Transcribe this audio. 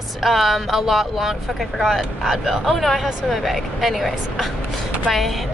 A lot long. Fuck, I forgot Advil. Oh no, I have some in my bag. Anyways, my